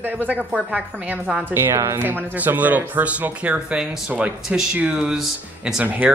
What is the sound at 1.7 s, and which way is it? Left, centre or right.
Speech, right.